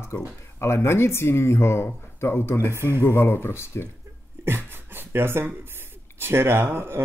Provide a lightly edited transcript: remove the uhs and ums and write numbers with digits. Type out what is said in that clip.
Ale na nic jinýho to auto nefungovalo prostě. Já jsem včera